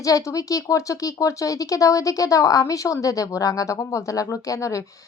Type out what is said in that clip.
যায়, তুমি কি করছো কি করছো, এদিকে দাও এদিকে দাও, আমি সন্ধে দেবো। রাঙা তখন বলতে লাগলো, কেন রে?